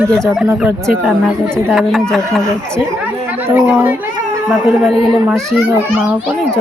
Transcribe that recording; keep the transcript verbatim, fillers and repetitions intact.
যত্ন করছে, কান্না করছে, তার জন্য যত্ন করছে। তো বাপের বাড়ি গেলে মাসি হোক, মা হোক, অনেক।